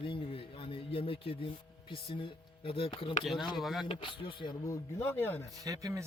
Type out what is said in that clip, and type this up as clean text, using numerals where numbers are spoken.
Dediğin gibi yani yemek yediğin pisini ya da kırıntıları Genel olarak yine pisliyorsun yani bu günah yani. Hepimiz.